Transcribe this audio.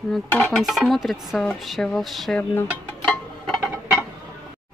Ну так он смотрится вообще волшебно.